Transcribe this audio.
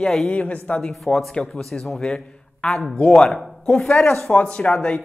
E aí o resultado em fotos, que é o que vocês vão ver agora. Confere as fotos tiradas aí.